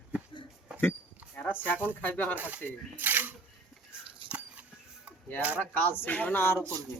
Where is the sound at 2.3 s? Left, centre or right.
Centre.